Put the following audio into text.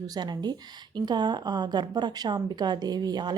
చూశానండి. ఇంకా గర్భరక్షాంబికాదేవి ఆలయం.